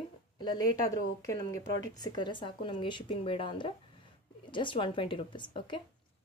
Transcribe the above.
ಇಲ್ಲ ಲೇಟ್ ಆದರೂ ಓಕೆ, ನಮಗೆ ಪ್ರಾಡಕ್ಟ್ ಸಿಕ್ಕಿದ್ರೆ ಸಾಕು, ನಮಗೆ ಶಿಪ್ಪಿಂಗ್ ಬೇಡ ಅಂದರೆ just 120 rupees. Okay.